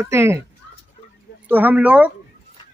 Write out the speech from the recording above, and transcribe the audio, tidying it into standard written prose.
हैं। तो हम लोग।